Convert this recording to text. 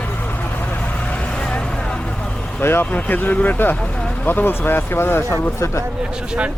ভাইয়া, আপনার খেজুরের গুড় এটা কত বলছে ভাই আজকে বাজারে সর্বোচ্চ এটা? 160।